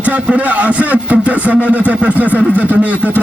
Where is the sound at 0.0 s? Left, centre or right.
Centre.